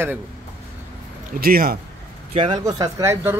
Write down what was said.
देखो। जी हाँ, चैनल को सब्सक्राइब जरूर।